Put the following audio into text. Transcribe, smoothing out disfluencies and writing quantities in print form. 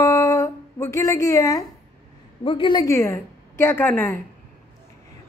भूखी लगी है, भूखी लगी है, क्या खाना है?